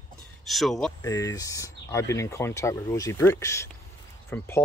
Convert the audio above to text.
So what is, I've been in contact with Rosie Brooks from